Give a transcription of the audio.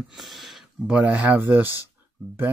But I have this Ben.